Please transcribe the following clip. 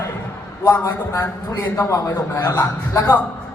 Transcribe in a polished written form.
วางไว้ตรงนั้น ทุเรียนต้องวางไว้ตรงนั้น แล้วหลัง แล้วก็